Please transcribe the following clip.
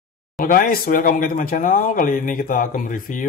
Halo guys, welcome back to my channel. Kali ini kita akan mereview